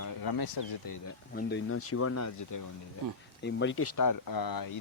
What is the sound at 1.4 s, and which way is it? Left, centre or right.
Speech, centre.